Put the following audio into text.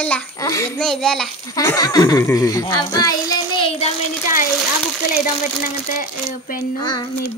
അപ്പൊ അതിൽ തന്നെ എഴുതാൻ വേണ്ടിട്ട് ആ ബുക്കിൽ എഴുതാൻ പറ്റുന്ന അങ്ങനത്തെ പെന്നും.